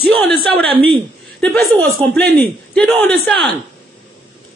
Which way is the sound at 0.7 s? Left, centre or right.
Right.